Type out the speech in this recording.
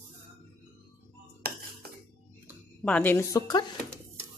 بعدين السكر.